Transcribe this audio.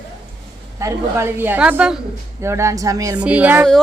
பருப்பு கழுவியா. பாப்பா. இதோட சமையல் முடிவு.